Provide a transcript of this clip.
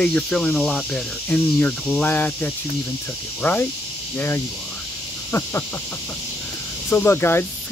You're feeling a lot better and you're glad that you even took it, right? Yeah, you are. So look, guys,